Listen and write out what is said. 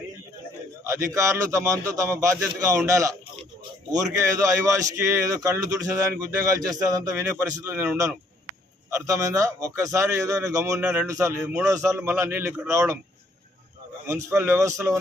అధికారులు తమంతు తమ బాధ్యతగా ఉండాలా. ఊరికే ఏదో ఐవాష్కి ఏదో కళ్ళు తుడిచేదానికి ఉద్యోగాలు చేస్తే అదంతా వినే పరిస్థితుల్లో నేను ఉండను. అర్థమైందా? ఒక్కసారి ఏదో నేను గమ్మున్నా, రెండు సార్లు, మూడోసార్లు మళ్ళీ నీళ్ళు ఇక్కడ రావడం మున్సిపల్ వ్యవస్థలో.